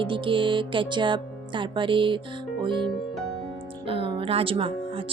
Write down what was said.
এদিকে কেচাপ, তারপরে ওই রাজমা।